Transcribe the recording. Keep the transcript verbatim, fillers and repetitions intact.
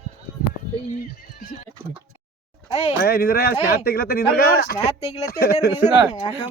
ಏ ನಿಂದ್ರ, ಸ್ನ್ಯಾಪ್ ತೆಗಿಲತ್ತ ನಿಂದ್ರ. ಸ್ನ್ಯಾಪ್ ತೆಗಿಲತ್ತ. ಯಾಕ?